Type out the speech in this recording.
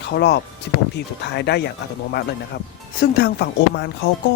เข้ารอบ 16 ทีมสุดท้ายได้อย่างอัตโนมัติเลยนะครับ ซึ่งทางฝั่งโอมานเขาก็